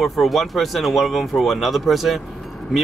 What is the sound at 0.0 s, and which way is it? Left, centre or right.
Speech, centre.